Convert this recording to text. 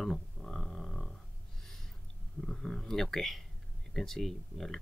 Don't know. Okay, you can see. Yeah,